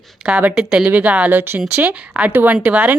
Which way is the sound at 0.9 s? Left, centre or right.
Right.